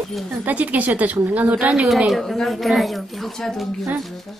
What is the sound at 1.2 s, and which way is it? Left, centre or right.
Speech, right.